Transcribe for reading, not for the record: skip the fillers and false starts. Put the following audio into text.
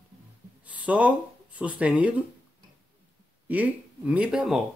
Sol sustenido e Mi bemol.